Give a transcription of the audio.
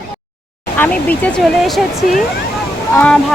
আমি বিচে চলে এসেছি।